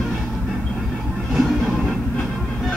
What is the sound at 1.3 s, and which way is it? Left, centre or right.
Music, centre.